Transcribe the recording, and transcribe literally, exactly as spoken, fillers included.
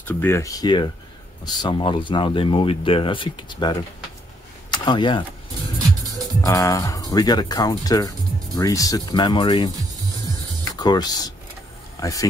To be here. Some models now they move it there. I think it's better. Oh yeah. Uh, we got a counter, reset memory. Of course, I think.